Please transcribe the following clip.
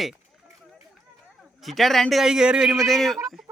ചിറ്റാട് രണ്ട് കൈ കയറി വരുമ്പോഴത്തേന്.